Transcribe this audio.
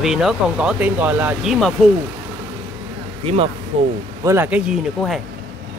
Vì nó còn có tên gọi là Chí Mà Phù. Chí Mà Phù với là cái gì nữa cô hè?